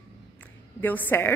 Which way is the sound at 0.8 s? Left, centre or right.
Left.